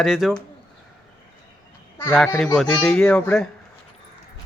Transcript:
રહેજો. રાખડી બાંધી દઈએ આપણે.